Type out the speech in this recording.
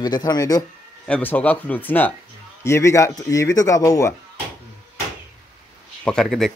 Bede tharmaidu. Basao gakhudu thina. ये भी तो गाभा हुआ। पकड़ के देख।